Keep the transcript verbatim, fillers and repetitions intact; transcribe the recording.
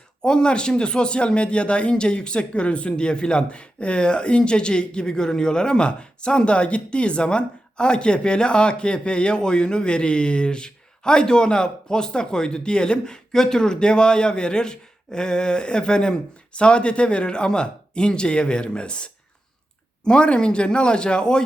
Onlar şimdi sosyal medyada İnce yüksek görünsün diye filan e, inceci gibi görünüyorlar ama sandığa gittiği zaman A K P'li A K P'ye oyunu verir. Haydi ona posta koydu diyelim, götürür Deva'ya verir, e, efendim Saadet'e verir ama İnce'ye vermez. Muharrem İnce'nin alacağı oy